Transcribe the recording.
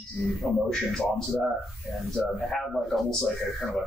And emotions onto that, and it had like almost like a kind of a